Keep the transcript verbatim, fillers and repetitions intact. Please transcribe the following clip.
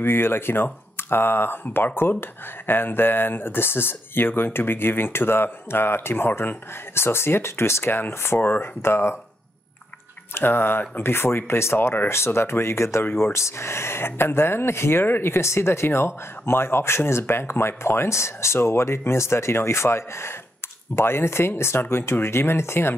You like you know uh, barcode, and then this is you're going to be giving to the uh, Tim Horton associate to scan for the uh, before you place the order, so that way you get the rewards. And then here you can see that you know my option is bank my points. So what it means that you know if I buy anything, it's not going to redeem anything. I'm